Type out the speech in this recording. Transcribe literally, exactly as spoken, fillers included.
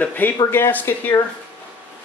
A paper gasket here.